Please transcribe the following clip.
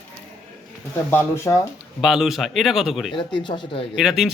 এটা বালুশা। বালুশা, এটা কত করে? এটা 380 টাকা কেজি। এটা।